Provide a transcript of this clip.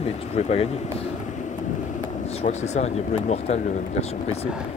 Mais tu pouvais pas gagner. Je crois que c'est ça, Diablo Immortal version PC.